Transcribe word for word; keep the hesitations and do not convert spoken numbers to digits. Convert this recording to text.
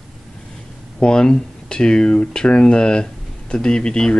One, to turn the, the D V D